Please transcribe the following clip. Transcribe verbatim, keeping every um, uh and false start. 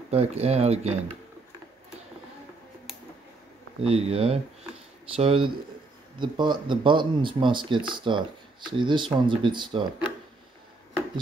Back out again. There you go. So the, the, but the buttons must get stuck. See, this one's a bit stuck.